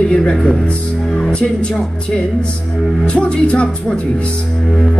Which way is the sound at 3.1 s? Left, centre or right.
Left.